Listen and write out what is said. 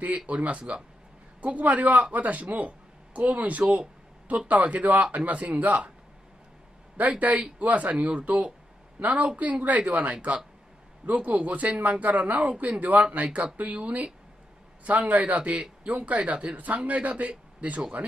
ておりますが、ここまでは私も公文書を取ったわけではありませんが、大体噂によると7億円ぐらいではないか、6億5千万から7億円ではないかというね、3階建て、4階建て、3階建てでしょうかね。